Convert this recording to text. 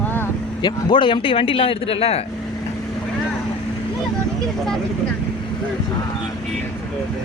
Board empty வண்டிலாம் எடுத்துட்டல. இல்ல, நிக்குது, விசாரிச்சுட்டு இருக்காங்க.